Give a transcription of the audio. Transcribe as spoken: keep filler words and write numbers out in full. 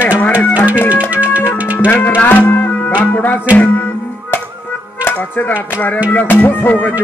हमारे साथी जनकराज बापुड़ा से पाछे दांत मारे, बोला खुश हो गए।